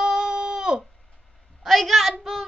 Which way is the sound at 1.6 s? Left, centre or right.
Centre.